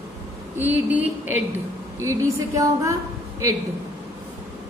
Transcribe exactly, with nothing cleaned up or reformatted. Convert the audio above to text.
E D ed, E D से क्या होगा? एड।